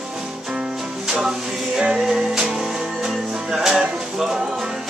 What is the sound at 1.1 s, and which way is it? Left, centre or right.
Music, centre.